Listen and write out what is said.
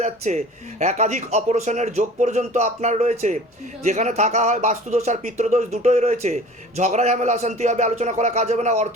যাচ্ছে। একাধিক অপারেশনের যোগ পর্যন্ত আপনার রয়েছে। যেখানে থাকা হয় বাস্তুদোষ আর পিতৃদোষ দুটোই রয়েছে। ঝগড়া ঝামেলা অশান্তি হবে, আলোচনা করা কাজ হবে না। অর্থ।